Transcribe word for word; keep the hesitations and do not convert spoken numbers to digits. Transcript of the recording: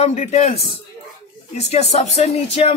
Details, इसके सबसे नीचे हम।